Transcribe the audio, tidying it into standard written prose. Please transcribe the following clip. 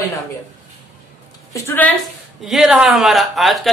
Polynomial. Students, ये रहा हमारा आज का।